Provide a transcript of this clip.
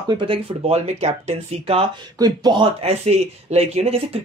आपको पता है कि फुटबॉल में कैप्टनसी का कोई बहुत ऐसे like you know जैसे।